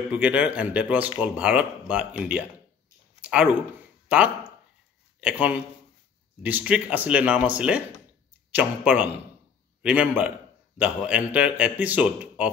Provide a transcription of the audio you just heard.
Together and that was called Bharat বা India. আৰু তাত এখন ডিষ্ট্ৰিক্ট আছিলে, নাম আছিলে Champaran. Remember the entire episode of.